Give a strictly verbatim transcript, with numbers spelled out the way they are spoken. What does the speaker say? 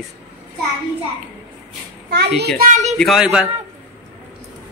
ठीक है, दिखाओ एक बार।